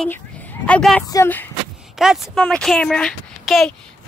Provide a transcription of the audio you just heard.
I've got some on my camera. Okay.